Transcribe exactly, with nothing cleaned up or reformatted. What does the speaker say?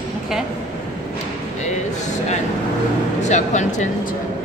Okay. Yes, and it's our content.